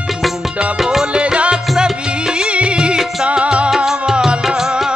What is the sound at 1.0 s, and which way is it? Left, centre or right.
Music, right.